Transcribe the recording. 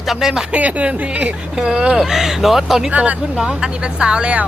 จำได้ไหมนี่เออเนอะตอนนี้โตขึ้นนะ อันนี้เป็นสาวแล้ว